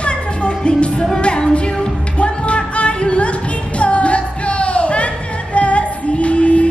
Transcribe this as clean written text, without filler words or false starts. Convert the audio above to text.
Wonderful things surround you. What more are you looking for? Let's go! Under the sea.